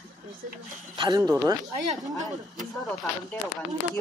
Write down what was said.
다른 도로? 아니야, 금독으로. 서로 다른 데로 갔는데.